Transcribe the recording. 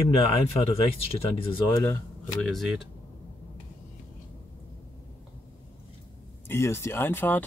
Neben der Einfahrt rechts steht dann diese Säule. Also ihr seht, hier ist die Einfahrt.